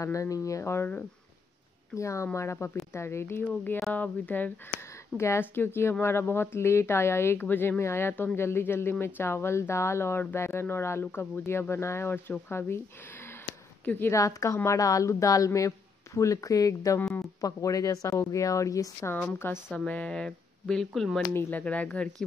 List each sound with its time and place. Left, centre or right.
0.0 s a woman's voice: left
2.0 s a woman's voice: left
5.1 s speech: left
5.4 s speech: left
13.8 s speech: left
14.1 s a woman's voice: left
19.7 s speech: centre
21.3 s speech: left